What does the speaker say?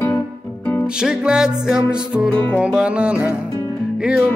Chicletes eu misturo com banana e o